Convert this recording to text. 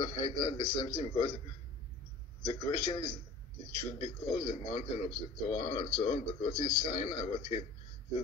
Of hatred, the same thing, because the question is, it should be called the mountain of the Torah and so on, but what is Sinai? What is